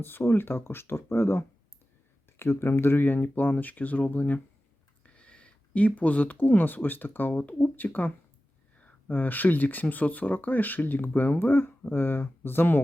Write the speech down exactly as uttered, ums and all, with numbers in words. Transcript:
Консоль, також торпеда. Такі от прям дерев'яні планочки зроблені. І по задку у нас ось така от оптика. Е, Шильдик сімсот сорок, шильдик B M W, е, замок.